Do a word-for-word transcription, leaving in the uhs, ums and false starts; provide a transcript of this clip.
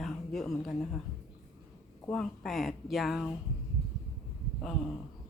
าวเยอะเหมือนกันนะคะ กว้างแปดยาว เอ่อ